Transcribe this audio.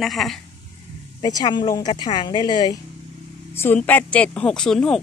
นะคะ ไปชำลงกระถางได้เลย 087606